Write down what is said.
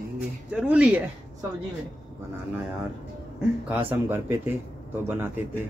जरूरी है सब्जी में बनाना यार। काश हम घर पे थे तो बनाते थे।